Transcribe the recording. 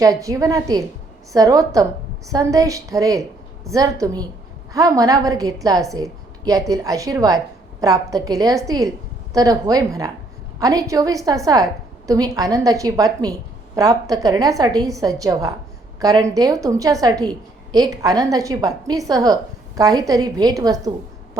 जीवनातील सर्वोत्तम संदेश ठरेल. जर तुम्ही हा मनावर घेतला असेल, यातील आशीर्वाद प्राप्त केले असतील तर होय म्हणा आणि 24 तासात तुम्ही आनंदाची बातमी प्राप्त करण्यासाठी सज्ज व्हा, कारण देव तुमच्यासाठी एक आनंदाची बातमीसह काहीतरी भेटवस्तू.